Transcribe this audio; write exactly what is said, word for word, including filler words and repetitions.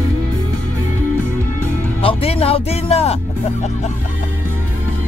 後天後天啊！